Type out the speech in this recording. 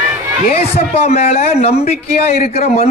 ஏசப்பா மேல நம்பிக்கையா இருக்கிற.